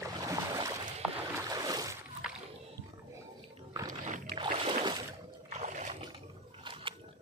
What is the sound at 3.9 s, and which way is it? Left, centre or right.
Boat, right.